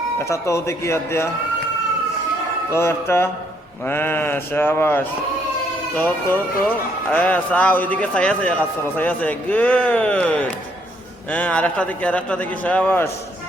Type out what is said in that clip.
একটা তো দেখি আর দিয়া তো একটা, হ্যাঁ, শাবাশ। তো তো তো হ্যাঁ, চা ওইদিকে চাইয়া চাইয়া কাজ করো, চাইয়া চাইয়া, গুড। হ্যাঁ, আরেকটা দেখি, আরেকটা দেখি, শাবাশ।